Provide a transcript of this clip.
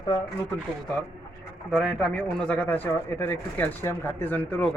একটা নতুন কবুতর, ধরেন এটা আমি অন্য জায়গাতে আছি, এটার একটু ক্যালসিয়াম ঘাটতিজনিত রোগ।